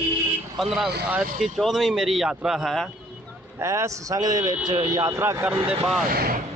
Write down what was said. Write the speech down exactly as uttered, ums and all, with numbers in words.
पंद्रह आज की चौदहवीं मेरी यात्रा है। इस संघ दे विच यात्रा करन दे बाद।